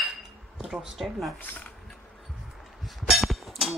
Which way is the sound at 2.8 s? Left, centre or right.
Centre.